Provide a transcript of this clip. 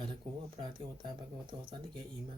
Atha kho aparā devatā bhagavato santike imaṃ